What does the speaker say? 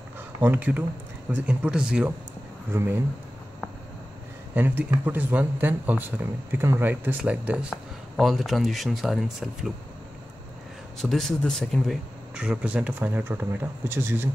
On Q2, if the input is 0, remain, and if the input is 1, then also remain. We can write this like this. All the transitions are in self loop. So this is the second way to represent a finite automata, which is using